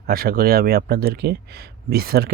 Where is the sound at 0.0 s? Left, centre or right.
Right.